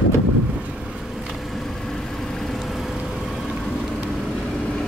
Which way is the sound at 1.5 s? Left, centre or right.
Centre.